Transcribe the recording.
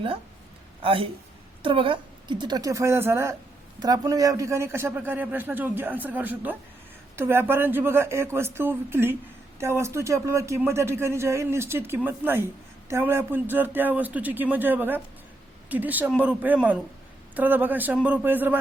आहे. तर बघा, किती टक्के फायदा झाला? तर आपण या ठिकाणी कशा प्रकारे या प्रश्नाचे योग्य आन्सर काढू शकतो? तर व्यापाऱ्यांची बघा एक वस्तू विकली, त्या वस्तूची आपल्याला किंमत या ठिकाणी जी आहे निश्चित किंमत नाही. त्यामुळे आपण जर त्या वस्तूची किंमत जी आहे बघा किती, 100 रुपये मानू. तर आता बघा, 100 रुपये जर.